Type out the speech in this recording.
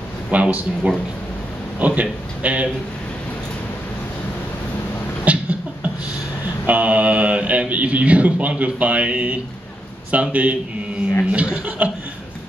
When I was in work. Okay, and if you want to find something.